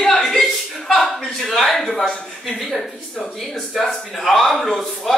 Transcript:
Ja, ich hab mich reingewaschen, bin weder dies noch jenes, das, bin harmlos,